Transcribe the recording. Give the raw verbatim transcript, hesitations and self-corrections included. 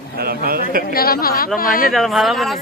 Dalam hal Dalam hal apa? Lemahnya dalam hal apa nih?